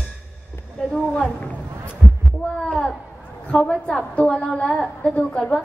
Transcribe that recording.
เดี๋ยวดูก่อน ว่าเขามาจับตัวเราแล้วจะดูก่อนว่า